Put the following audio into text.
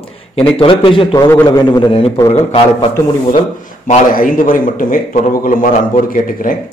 என்னை தொலைபேசியில் தொடர்பு கொள்ள வேண்டும் என்று நினைப்பவர்கள் காலை 10 மணி முதல் மாலை 5 வரை மட்டுமே தொடர்பு கொள்ளுமாறு அன்போடு கேட்டுக்கிறேன்.